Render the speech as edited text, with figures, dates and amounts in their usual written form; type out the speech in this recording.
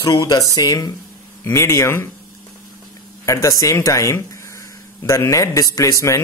Through the same medium at the same time, the net displacement.